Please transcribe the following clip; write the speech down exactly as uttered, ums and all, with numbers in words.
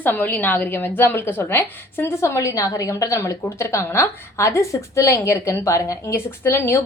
சமவெளி நாகரிகம் எக்ஸாம்பிளுக்கு சொல்கிறேன். சிந்து சமவெளி நாகரிகம்ன்றது நம்மளுக்கு கொடுத்துருக்காங்கன்னா அது சிக்ஸ்த்தில் எங்கே இருக்குன்னு பாருங்கள். இங்கே சிக்ஸ்த்தில் நியூ.